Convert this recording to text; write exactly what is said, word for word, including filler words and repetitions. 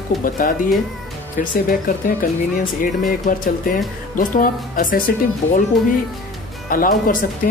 आपको बता दिए। फिर से बैक करते हैं, कन्वीनियंस एड में एक बार चलते हैं। दोस्तों आप असेसिटिव बॉल को भी अलाउ कर सकते हैं।